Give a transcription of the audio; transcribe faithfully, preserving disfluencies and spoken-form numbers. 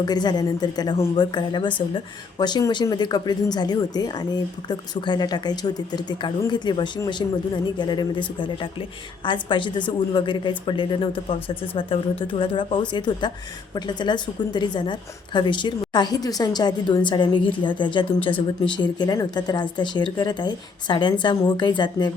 वगैरे झाल्यानंतर त्याला होमवर्क करायला बसवलं. वॉशिंग मशीनमध्ये कपडे धुवून झाले होते आणि फक्त सुकायला टाकायचे होते, तर ते काढून घेतले वॉशिंग मशीनमधून आणि गॅलरीमध्ये सुकायला टाकले. आज पाहिजे तसं ऊन वगैरे काहीच पडलेलं नव्हतं, पावसाचंच वातावरण होतं, थोडा थोडा पाऊस येत होता. म्हटलं चला सुकून तरी जाणार हवेशीर. काही दिवसांच्या आधी दोन साड्या मी घेतल्या होत्या, ज्या तुमच्यासोबत मी शेअर केल्या नव्हत्या, तर आज त्या शेअर करत आहे. साड्यांचा मोह काही जात नाही.